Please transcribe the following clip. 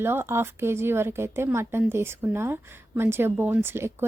Half KG వరకు అయితే mutton తీసుకున్నా. మంచిగా బోన్స్ ఎక్కువ.